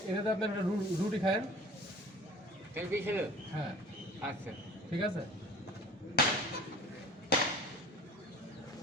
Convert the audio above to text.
এটাতে আপনার একটা রুটি খায়েন। হ্যাঁ। আচ্ছা। ঠিক আছে।